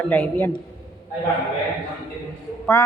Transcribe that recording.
ไดเวียน ไปบ้านแหวน ป้า